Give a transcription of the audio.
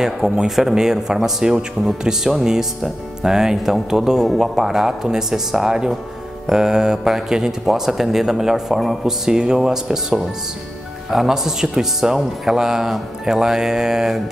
Como enfermeiro, farmacêutico, nutricionista, né? Então todo o aparato necessário para que a gente possa atender da melhor forma possível as pessoas. A nossa instituição, ela é